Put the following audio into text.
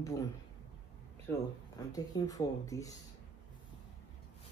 Bone. So I'm taking 4 of this.